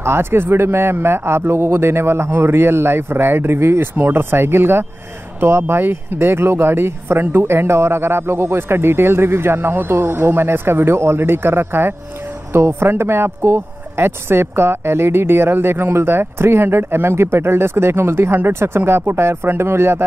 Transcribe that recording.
आज के इस वीडियो में मैं आप लोगों को देने वाला हूँ real life ride review इस मोटरसाइकिल का। तो आप भाई देख लो गाड़ी front to and, और अगर आप लोगों को इसका डिटेल रिव्यू जानना हो तो वो मैंने इसका वीडियो ऑलरेडी कर रखा है। तो फ्रंट में आपको एच शेप का LED DRL देखने को मिलता है, 300 mm की पेटल डिस्क देखने को मिलती है, 100 सेक्शन का आपको टायर फ्रंट में मिल जाता है।